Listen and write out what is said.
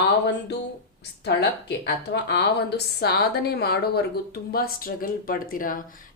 ಆ ಒಂದು ಸ್ಥಳಕ್ಕೆ ಅಥವಾ ಆ ಒಂದು ಸಾಧನೆ ಮಾಡೋವರೆಗೂ ತುಂಬ ಸ್ಟ್ರಗಲ್ ಪಡ್ತೀರಾ.